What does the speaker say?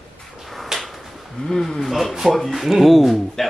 Oh, fuck you. Ooh. That